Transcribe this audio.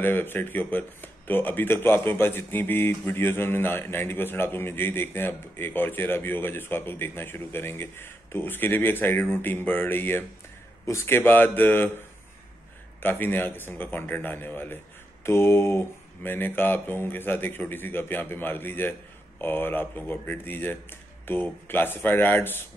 है वेबसाइट के ऊपर। तो अभी तक तो आप लोगों के पास जितनी भी वीडियोज़ हैं उनमें 90% आप लोग मुझे ही देखते हैं। अब एक और चेहरा भी होगा जिसको आप लोग देखना शुरू करेंगे, तो उसके लिए भी एक्साइटेड हूँ, टीम बढ़ रही है। उसके बाद काफ़ी नया किस्म का कंटेंट आने वाले, तो मैंने कहा आप लोगों के साथ एक छोटी सी गप यहाँ पे मार ली जाए और आप लोगों को अपडेट दी जाए। तो क्लासिफाइड एड्स।